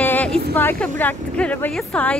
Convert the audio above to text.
İspark'a bıraktık arabayı. Sahil.